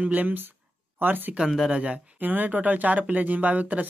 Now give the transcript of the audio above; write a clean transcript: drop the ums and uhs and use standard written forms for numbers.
Williams और सिकंदर रजा। इन्होंने total 4 player Zimbabwe की तरफ।